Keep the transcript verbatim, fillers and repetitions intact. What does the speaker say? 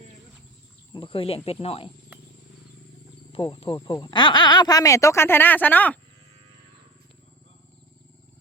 บ่เคยเลี้ยงเป็ดน้อย โผโผโผเอาเอาเอาพาแม่ตกคันไถนาซะเนาะ